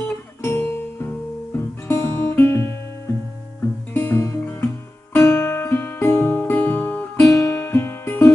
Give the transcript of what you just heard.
(no speech)